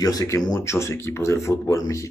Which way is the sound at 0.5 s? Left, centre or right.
Left.